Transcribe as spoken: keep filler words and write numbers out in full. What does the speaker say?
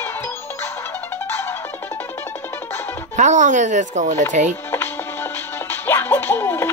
How long is this going to take?